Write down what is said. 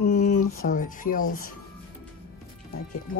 So it feels like it.